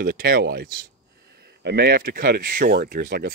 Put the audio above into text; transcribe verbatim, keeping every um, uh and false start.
The taillights. I may have to cut it short. There's like a